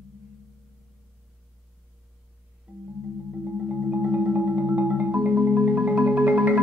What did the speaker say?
(no speech)